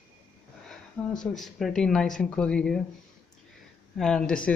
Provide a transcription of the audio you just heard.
So it's pretty nice and cozy here. And this